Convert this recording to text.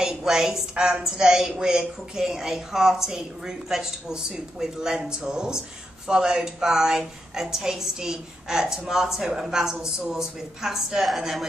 Waste, and today we're cooking a hearty root vegetable soup with lentils, followed by a tasty tomato and basil sauce with pasta, and then we're